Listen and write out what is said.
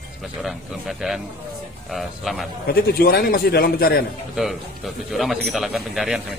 11 orang dalam keadaan selamat. Berarti 7 orang ini masih dalam pencarian ya? Betul, betul. 7 orang masih kita lakukan pencarian sampai.